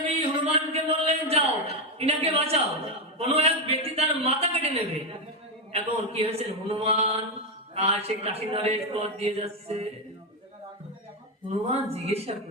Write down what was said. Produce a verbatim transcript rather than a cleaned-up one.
হনুমানকে বললেন, যাও ইনাকে বাঁচাও, কোনো এক ব্যক্তি তার মাথা কেটে নেবে। এখন কি হয়েছে, হনুমান আর সে কাশী নরেশ পথ দিয়ে যাচ্ছে। হনুমান জিজ্ঞাসা।